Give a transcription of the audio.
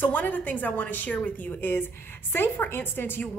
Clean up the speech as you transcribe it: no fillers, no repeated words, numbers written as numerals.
So one of the things I want to share with you is, say for instance, you